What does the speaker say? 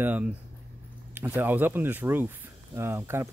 So I was up on this roof, kind of.